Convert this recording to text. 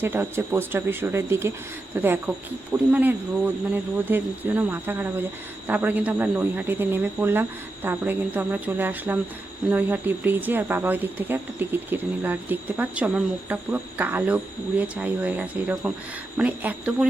এটা হচ্ছে post office রোডের দিকে। তো দেখো কি পরিমাণে রোদ, মানে রোদের জন্য মাথা খারাপ হয়ে যায়। তারপরে কিন্তু আমরা নৈহাটিতে নেমে পড়লাম। তারপরে কিন্তু আমরা চলে আসলাম নৈহাটি ব্রিজে। আর বাবা ওই দিক থেকে একটা টিকিট কেটে নিল। আর দেখতে পাচ্ছ আমার মুখটা পুরো কালো পুড়ে ছাই হয়ে গেছে এরকম, মানে এত।